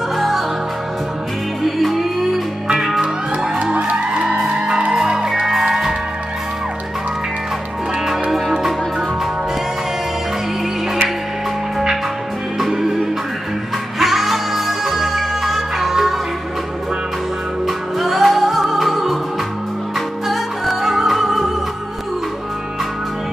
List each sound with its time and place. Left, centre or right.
1.8 s music: centre
4.1 s music: right; by 5.9 s centre
12.5 s music: centre
17.6 s music: centre
20.2 s music: centre